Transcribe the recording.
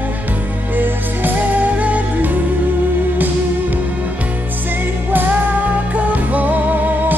Is here and you sing welcome home.